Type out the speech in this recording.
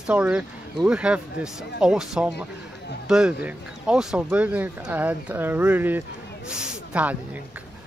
Story, we have this awesome building and really stunning.